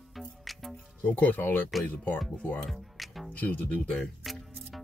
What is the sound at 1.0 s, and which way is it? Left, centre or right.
Speech, left.